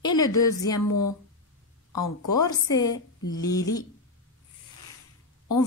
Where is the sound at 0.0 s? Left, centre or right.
Centre.